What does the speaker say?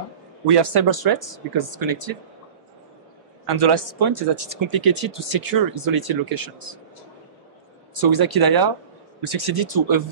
We have cyber threats because it's connected. And the last point is that it's complicated to secure isolated locations. So with Akydaya, we succeeded to